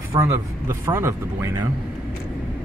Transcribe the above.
The front of the Bueno.